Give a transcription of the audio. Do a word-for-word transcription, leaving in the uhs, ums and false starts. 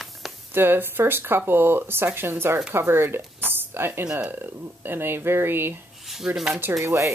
The first couple sections are covered in a, in a very rudimentary way.